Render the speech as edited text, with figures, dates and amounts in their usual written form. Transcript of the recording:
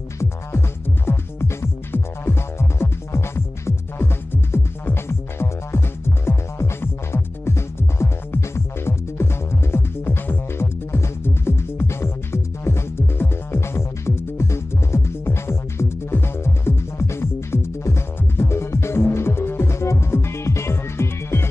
(no speech)